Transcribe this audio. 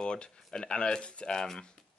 And unearthed.